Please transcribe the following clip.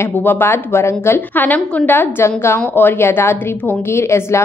महबूबाबाद, वरंगल, हनमकुंडा, जंगांव और यादाद्री भोंगीर अजला